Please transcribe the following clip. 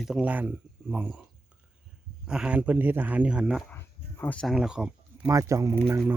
ตรงร้านหม่อง อาหารเพิ่นเฮ็ดอาหารอยู่หั่นเนาะเฮาสั่งแล้วก็มาจองหม่องนั่งเนาะ